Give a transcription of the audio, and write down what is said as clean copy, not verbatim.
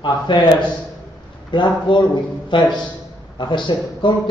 A first platform with a first set of content.